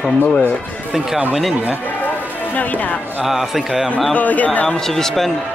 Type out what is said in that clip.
From the work. I think I'm winning, yeah? No, you're not. I think I am. No, you're not. How much have you spent?